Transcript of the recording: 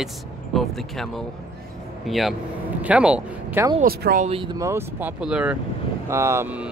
Of the camel. Yeah, camel. Camel was probably the most popular.